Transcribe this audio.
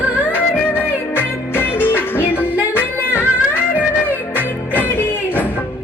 ஆற வைத்த கடி, என்ன மெல்ல ஆற வைத்த கடி.